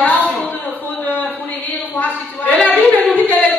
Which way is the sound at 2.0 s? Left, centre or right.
Left.